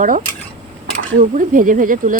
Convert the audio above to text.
আবারও পুরোপুরি ভেজে ভেজে তুলে।